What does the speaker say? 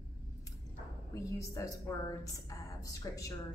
We use those words of Scripture.